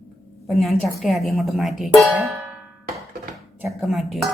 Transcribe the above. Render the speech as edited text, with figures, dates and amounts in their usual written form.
അപ്പം ഞാൻ ചക്ക ആദ്യം അങ്ങോട്ട് മാറ്റി വയ്ക്കട്ടെ. ചക്ക മാറ്റി.